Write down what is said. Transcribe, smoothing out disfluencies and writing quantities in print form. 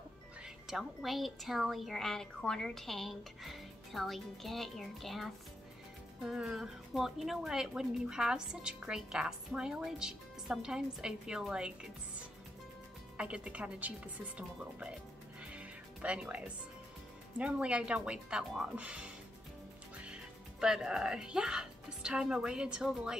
Don't wait till you're at a quarter tank till you get your gas. Well, you know what? When you have such great gas mileage, sometimes I feel like I get to kind of cheat the system a little bit. But anyways, normally I don't wait that long. But yeah, this time I waited till the light